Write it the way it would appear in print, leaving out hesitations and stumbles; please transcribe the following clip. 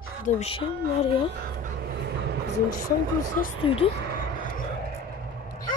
Burada bir şey mi var ya? Az önce sanki bir ses duydum.